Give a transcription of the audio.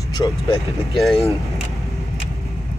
Truck's back in the game.